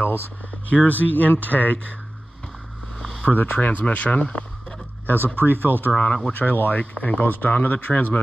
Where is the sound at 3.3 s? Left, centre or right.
Left.